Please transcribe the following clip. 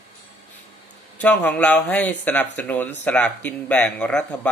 ช่องของเราให้สนับสนุนสลากกินแบ่งรัฐบาล